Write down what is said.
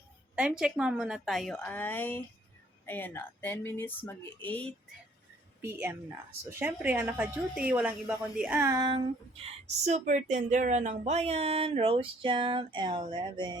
Time check muna tayo ay, ayan na, 10 minutes mag 8 PM na. So, syempre, ang naka-duty, walang iba kundi ang Super Tendera ng Bayan, Rose Jam 11.